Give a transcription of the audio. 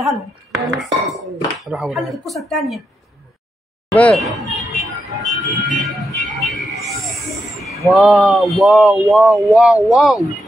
لهم. حله أروح اوريها لك. الكوسه الثانية. Wow wow wow wow wow.